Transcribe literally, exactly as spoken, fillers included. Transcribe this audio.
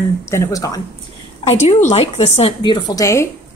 Then it was gone. I do like the scent Beautiful Day.